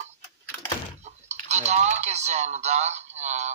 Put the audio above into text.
The doc is in the.